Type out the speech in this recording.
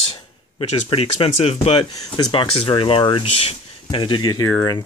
which is pretty expensive, but this box is very large, and it did get here in